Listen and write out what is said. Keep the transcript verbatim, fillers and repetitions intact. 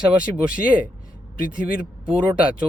পাশাপাশি বসিয়ে পৃথিবীর পুরোটা।